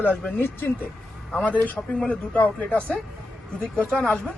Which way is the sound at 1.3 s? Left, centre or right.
Left.